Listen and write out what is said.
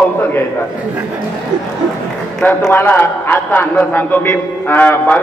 औषध घ्यायचा. तर तुम्हाला आजचा अंदाज सांगतो मी. 22.